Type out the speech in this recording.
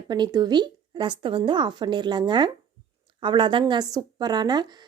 பண்ணி தூவி ரசத்தை வந்து ஆஃப் பண்ணிடலாங்க. அவ்வளோதாங்க, சூப்பரான.